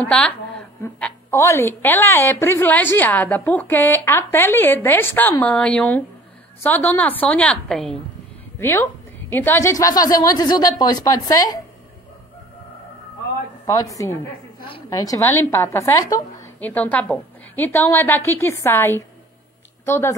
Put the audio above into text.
Tá? Olha, ela é privilegiada, porque ateliê desse tamanho só Dona Sônia tem, viu? Então a gente vai fazer o antes e o depois, pode ser? Pode sim. A gente vai limpar, tá certo? Então tá bom. Então é daqui que sai todas